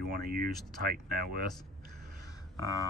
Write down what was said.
You want to use to tighten that with.